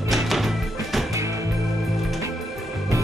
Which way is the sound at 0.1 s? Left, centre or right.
Centre.